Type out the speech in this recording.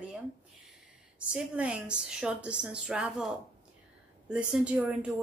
Siblings, short distance travel. Listen to your intuition.